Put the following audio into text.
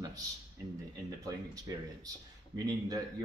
In the playing experience, meaning that you